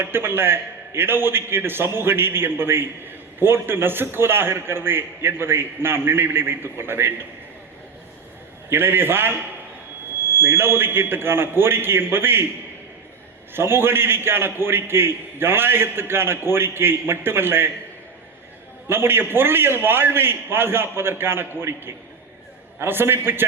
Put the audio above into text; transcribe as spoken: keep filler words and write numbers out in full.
மட்டுமல்ல, இடஒதுக்கீடு சமூக நீதி என்பதை போட்டு நசுக்குவதாக இருக்கிறது என்பதை நாம் நினைவிலே வைத்துக் கொள்ள வேண்டும். எனவேதான் இந்த இடஒதுக்கீட்டுக்கான கோரிக்கை என்பது சமூக நீதிக்கான கோரிக்கை, ஜனநாயகத்துக்கான கோரிக்கை மட்டுமல்ல, நம்முடைய பொருளியல் வாழ்வை பாதுகாப்பதற்கான கோரிக்கை. அரசமைப்பு.